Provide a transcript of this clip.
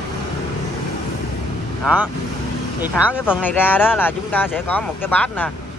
Đó, thì tháo cái phần này ra đó là chúng ta sẽ có một cái bát nè.